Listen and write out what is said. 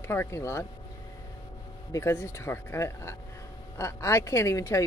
Parking lot because it's dark. I can't even tell you.